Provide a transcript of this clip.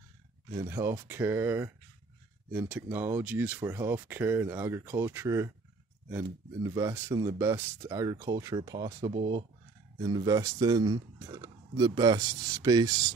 in healthcare, in technologies for healthcare and agriculture, and invest in the best agriculture possible, invest in the best space.